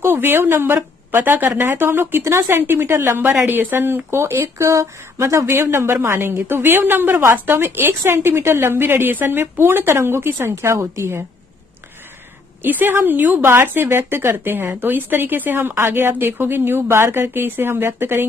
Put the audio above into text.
को wave number पता करना है तो हम लोग कितना सेंटीमीटर लंबा रेडिएशन को एक मतलब वेव नंबर मानेंगे। तो वेव नंबर वास्तव में 1 सेंटीमीटर लंबी रेडिएशन में पूर्ण तरंगों की संख्या होती है। इसे हम न्यू बार से व्यक्त करते हैं। तो इस तरीके से हम आगे आप देखोगे न्यू बार करके इसे हम व्यक्त करेंगे।